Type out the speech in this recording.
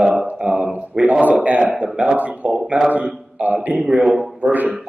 We also add the multilingual version.